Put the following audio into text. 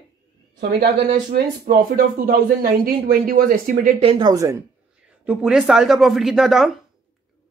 सो हमें क्या करना है students, profit of 2019-20 was estimated 10,000। तो पूरे साल का प्रॉफिट कितना था?